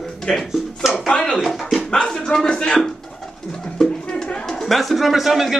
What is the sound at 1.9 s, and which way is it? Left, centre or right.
Speech, centre.